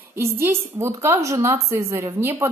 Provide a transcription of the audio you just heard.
И здесь вот как жена Цезаря, вне